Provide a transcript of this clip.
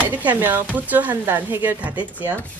이렇게 하면 부추 한 단 해결 다 됐지요.